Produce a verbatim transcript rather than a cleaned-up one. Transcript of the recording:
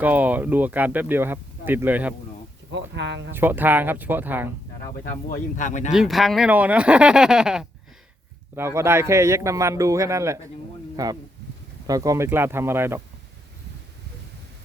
ก็ดูอาการแป๊บเดียวครับ ติดเลยครับ เฉพาะทางครับ เฉพาะทางครับ เฉพาะทาง แต่เราไปทำมั่วยิ่งพังไปนะ ยิ่งพังแน่นอนนะ เราก็ได้แค่เย็กน้ำมันดูแค่นั้นแหละ เป็นอย่างงู้น ครับ เราก็ไม่กล้าทำอะไรดอก